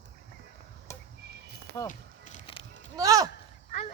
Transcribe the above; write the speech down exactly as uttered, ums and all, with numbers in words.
হ্যাঁ। না।